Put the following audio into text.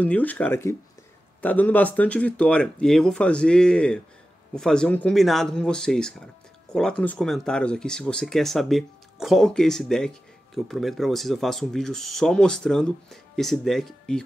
Newt, cara, aqui tá dando bastante vitória. E aí eu vou fazer um combinado com vocês, cara. Coloca nos comentários aqui se você quer saber qual que é esse deck, que eu prometo pra vocês, eu faço um vídeo só mostrando esse deck e